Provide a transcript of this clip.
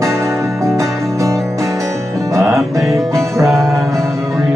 It might make you cry.